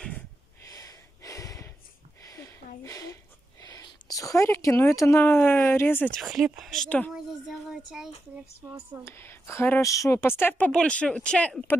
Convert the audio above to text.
Сухарики? Ну это нарезать в хлеб. Что? Я сделаю чай, хлеб с маслом. Хорошо. Поставь побольше чай.